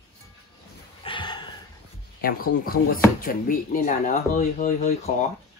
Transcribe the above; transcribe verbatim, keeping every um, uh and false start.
Em không không có sự chuẩn bị nên là nó hơi hơi hơi khó.